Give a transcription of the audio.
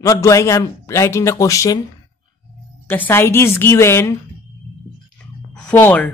Not drawing, I'm writing the question. The side is given 4.